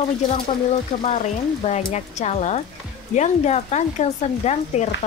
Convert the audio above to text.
Menjelang pemilu kemarin, banyak caleg yang datang ke Sendangtirto